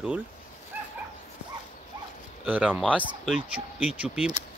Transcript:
Rămas îi ciupim.